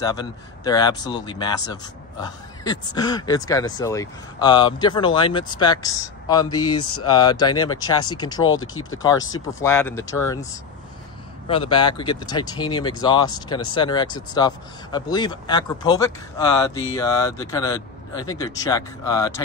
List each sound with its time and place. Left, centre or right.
0.0 s speech: centre
8.5 s speech: left
9.5 s speech: centre